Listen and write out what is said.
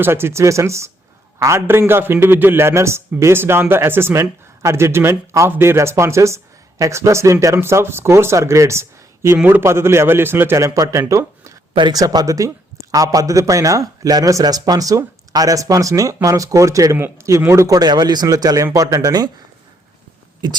Such situations, ordering of individual learners based on the assessment or judgment of their responses expressed in terms of scores or grades. ఈ మూడు పద్ధతులు ఎవాల్యుయేషన్లో చాలా important. పరీక్ష పద్ధతి, ఆ పద్ధతి పైన లెర్నర్స్ రెస్పాన్సు, ఆ రెస్పాన్స్ని మనం స్కోర్ చేయడము, ఈ మూడు కూడా ఎవాల్యుయేషన్లో చాలా ఇంపార్టెంట్ అని.